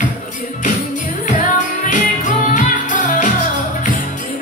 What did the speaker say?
Can you help me grow?